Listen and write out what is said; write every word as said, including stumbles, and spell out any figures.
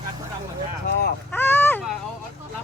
ชอบ เอาเอา